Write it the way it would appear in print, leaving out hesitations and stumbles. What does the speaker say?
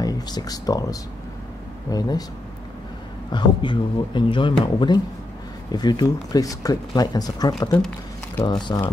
$5-6. Very nice. I hope you enjoy my opening. If you do, please click like and subscribe button, because I'm